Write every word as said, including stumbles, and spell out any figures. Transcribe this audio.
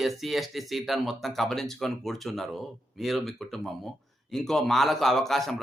SC ST సీట్లను మొత్తం కబలించుకొని కూర్చున్నారు మీరు, మీ కుటుంబము. ఇంకో మాలకు అవకాశం.